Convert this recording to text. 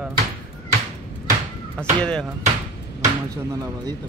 Así deja. Vamos a echar una lavadita.